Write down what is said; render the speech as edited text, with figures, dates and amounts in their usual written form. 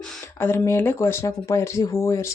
ಅದ್ರ ಮೇಲೆ ಅರ್ಶಿನ ಕುಂಕುಮ ಎರಚಿ, ಹೂವು ಎರಚಿ.